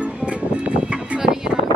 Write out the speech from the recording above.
I'm putting it on.